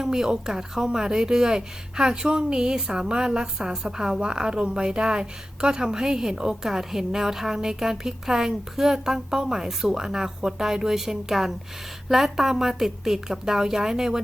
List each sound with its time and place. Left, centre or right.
0.0 s speech: centre